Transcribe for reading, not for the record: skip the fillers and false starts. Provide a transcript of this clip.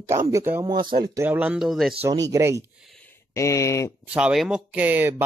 Cambio que vamos a hacer. Estoy hablando de Sonny Gray. Sabemos que